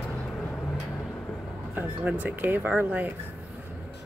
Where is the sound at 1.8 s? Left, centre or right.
Right.